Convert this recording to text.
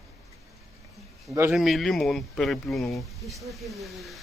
Даже мій лимон переплюнув. Пішли півмільйона.